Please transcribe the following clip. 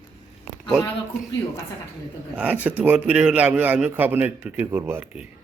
আমার আবার খুব প্রিয় কাঁচা কাঁঠালের তরকারি। আচ্ছা, তোমার প্রিয় হলে আমিও খাবো না একটু, কী করবো আর কি।